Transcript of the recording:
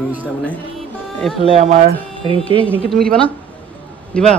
তাৰমানে এইফালে আমাৰ ৰিংকি, ৰিংকি তুমি দিবা না? দিবা।